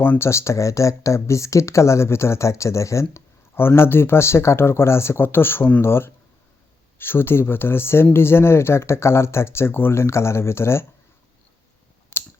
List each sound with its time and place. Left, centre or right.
0.0 s speech: left